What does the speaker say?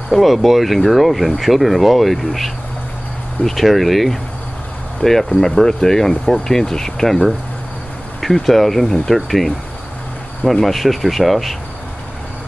Hello, boys and girls and children of all ages. This is Terry Lee, day after my birthday on the 14th of September, 2013. I'm at my sister's house.